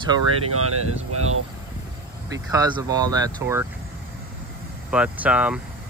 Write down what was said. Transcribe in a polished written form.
Tow rating on it as well because of all that torque. But